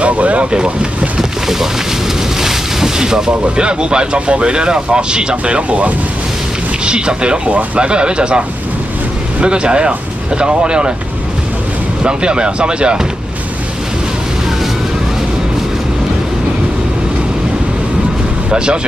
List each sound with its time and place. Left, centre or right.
0.0 s boat: right
2.4 s speech: right
5.7 s speech: right
6.9 s speech: right
7.4 s speech: right
7.8 s speech: right
12.0 s speech: right